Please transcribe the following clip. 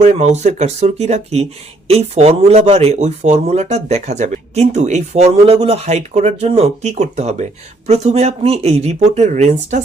মাউসের কার্সর কি রাখি, এই ফর্মুলা বারে ওই ফর্মুলাটা দেখা যাবে। কিন্তু এই ফর্মুলাগুলো হাইড করার জন্য কি করতে হবে? প্রথমে আপনি এই রিপোর্টের রেঞ্জটা